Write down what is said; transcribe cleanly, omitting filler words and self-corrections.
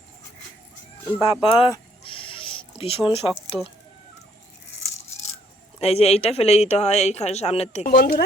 বাবা ভীষণ শক্ত। এই যে এইটা ফেলে দিতে হয় এইখানে সামনের থেকে। বন্ধুরা।